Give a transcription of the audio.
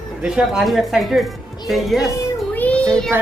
Rishabh, are you excited? Say yes. Say.